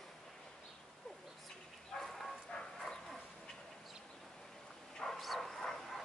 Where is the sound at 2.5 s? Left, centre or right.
Centre.